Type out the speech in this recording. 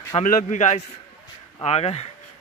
हम लोग भी गाइस आ गए।